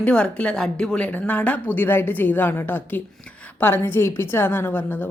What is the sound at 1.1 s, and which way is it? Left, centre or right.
A woman's voice, left.